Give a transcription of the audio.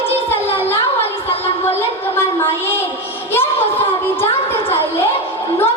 সাল্লাল্লাহু আলাইহি সাল্লাম বললেন, তোমার মায়ের। এরপর সাহাবী জানতে চাইলে।